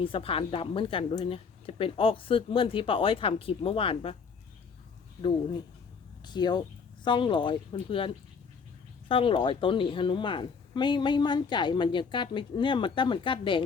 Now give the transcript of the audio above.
มีสะพานดำเหมือนกันด้วยเนี่ย จะเป็นออกซึกเหมือนที่ป้าอ้อยทำคลิปเมื่อวานปะ ดูนี่ เขียวซ่องร้อยเพื่อนๆ ซ่องร้อยต้นนี้หนุมาน ไม่มั่นใจมันยังกัดไม่เนี่ยมันแต่มันกัดแดง